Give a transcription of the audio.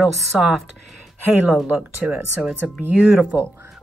Real soft halo look to it. So it's a beautiful